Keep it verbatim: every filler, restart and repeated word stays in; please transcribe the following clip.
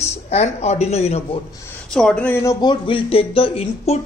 And Arduino Uno board. So Arduino Uno board will take the input.